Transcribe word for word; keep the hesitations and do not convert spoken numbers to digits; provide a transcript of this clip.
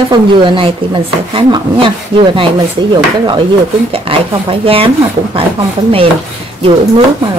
Cái phần dừa này thì mình sẽ thái mỏng nha. Dừa này mình sử dụng cái loại dừa cứng cại, không phải gám mà cũng phải không phải mềm, dừa uống nước mà.